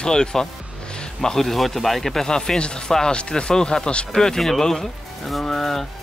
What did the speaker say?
Vrolijk van. Maar goed, het hoort erbij. Ik heb even aan Vincent gevraagd, als de telefoon gaat, dan speurt hij naar boven. En dan...